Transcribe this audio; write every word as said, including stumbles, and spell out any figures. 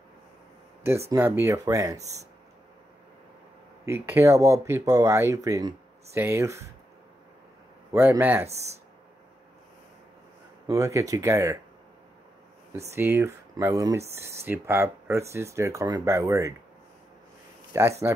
This not be a friends. You care about people life and safe. Wear a mask. We work it together. Steve, my roommate Steve Pop, her sister calling by word. That's not.